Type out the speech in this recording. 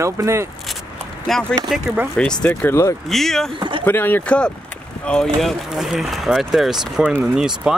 Open it. Now, free sticker, bro. Free sticker, look. Yeah. Put it on your cup. Oh, yep. Right here. Right there, supporting the new sponsor.